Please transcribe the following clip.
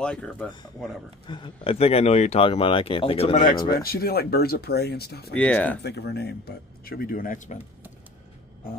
Like her, but whatever. I think I know what you're talking about. I can't think of the name of it. X-Men. She did like Birds of Prey and stuff. I just can't think of her name, but she'll be doing X-Men.